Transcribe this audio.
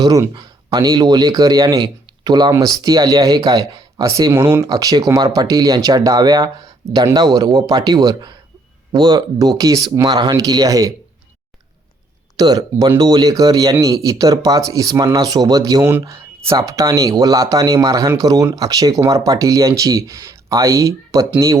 धरून अनिल ओलेकर याने तुला मस्ती आली आहे काय असे म्हणून अक्षयकुमार पाटील यांच्या डाव्या दंडावर व पाठीवर व डोकीस मारहाण केली आहे. तर बंडू ओलेकर यांनी इतर 5 इसमांना सोबत घेऊन चापटाने व लाताने मारहाण करून अक्षयकुमार पाटील यांची आई, पत्नी.